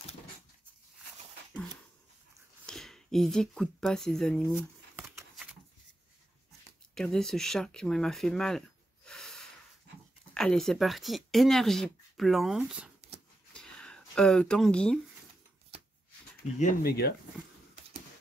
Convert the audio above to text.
Ils n'écoutent pas ces animaux. Regardez ce chat qui m'a fait mal. Allez, c'est parti. Énergie plante. Tanguy. Yanmega.